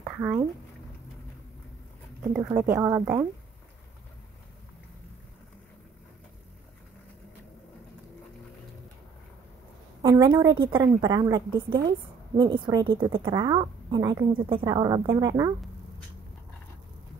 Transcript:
Time. Going to flip it all of them. And when already turn brown like this, guys, mean it's ready to take it out. And I'm going to take out all of them right now.